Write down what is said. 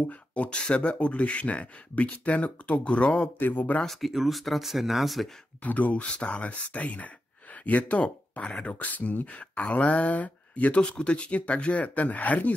Od sebe odlišné, byť to gro, ty obrázky, ilustrace, názvy budou stále stejné. Je to paradoxní, ale je to skutečně tak, že ten herní